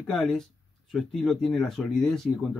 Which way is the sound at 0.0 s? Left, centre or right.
Centre.